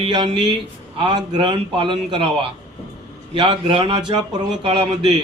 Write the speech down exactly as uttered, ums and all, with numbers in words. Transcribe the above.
यांनी हा ग्रहण पालन करावा. या ग्रहणाच्या पर्व काळामध्ये.